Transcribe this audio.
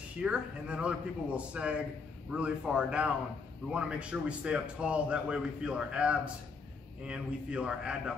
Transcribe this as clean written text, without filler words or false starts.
Here, and then other people will sag really far down. We want to make sure we stay up tall. That way we feel our abs and we feel our adductors.